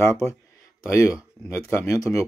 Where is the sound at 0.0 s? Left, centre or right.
Left.